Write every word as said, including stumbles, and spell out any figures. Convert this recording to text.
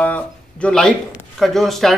जो लाइट का जो स्टैंड।